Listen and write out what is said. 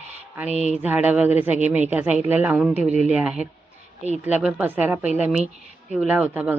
आणि झाडं वगैरे सगळे मी एका साईडला लावून ठेवलेले आहेत. ते इथला पण पसारा पहिला मी ठेवला होता बघा.